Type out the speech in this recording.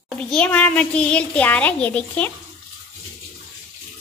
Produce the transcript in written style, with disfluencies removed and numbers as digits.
अब ये हमारा मटेरियल तैयार है, ये देखिए।